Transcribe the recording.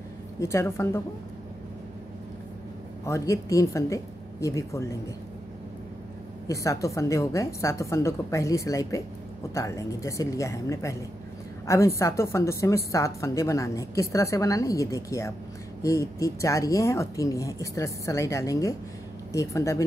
ये चारों फंदों को, और ये 3 फंदे ये भी खोल लेंगे। ये सातों फंदे हो गए। सातों फंदों को पहली सिलाई पे उतार लेंगे जैसे लिया है हमने पहले। अब इन सातों फंदों से हमें 7 फंदे बनाने हैं। किस तरह से बनाने हैं ये देखिए आप, ये 4 ये हैं और 3 ये हैं। इस तरह से सिलाई डालेंगे, एक फंदा भी।